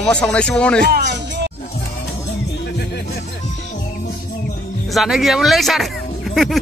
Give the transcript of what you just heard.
अमा सावनायसो हनै। जानाय गैयामोनलै सार।